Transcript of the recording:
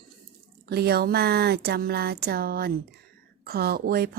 เหลียวมาจำลาจร ขออวยพ